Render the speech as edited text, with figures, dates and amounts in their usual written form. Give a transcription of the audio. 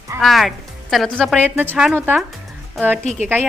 8. चला, तुझा प्रयत्न छान होता. ठीक आहे, काही.